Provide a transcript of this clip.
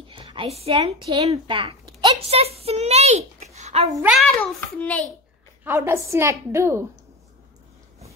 I sent him back. It's a snake! A rattlesnake! How does snake do?